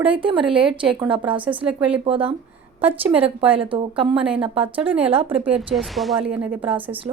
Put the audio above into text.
ఇప్పుడైతే మరి లేట్ చేయకుండా ప్రాసెస్లోకి వెళ్ళిపోదాం. పచ్చిమిరపకాయలతో కమ్మనైన పచ్చడిని ఎలా ప్రిపేర్ చేసుకోవాలి అనేది ప్రాసెస్లో.